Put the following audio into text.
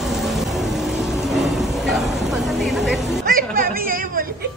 पसंद नहीं है ना फिर। मैं भी यही बोली।